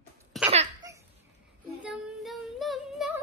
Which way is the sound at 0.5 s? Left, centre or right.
Centre.